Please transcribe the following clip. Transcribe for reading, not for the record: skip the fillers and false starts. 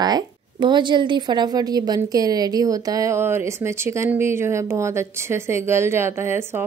बहुत जल्दी फटाफट ये बन के रेडी होता है और इसमें चिकन भी जो है बहुत अच्छे से गल जाता है, सॉफ्ट।